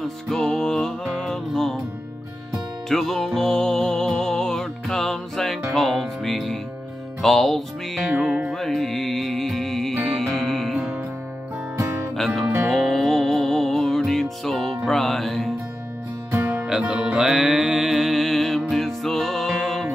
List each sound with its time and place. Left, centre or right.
0.0 s music: centre
2.9 s music: centre
12.6 s music: centre
16.3 s music: right
16.6 s music: centre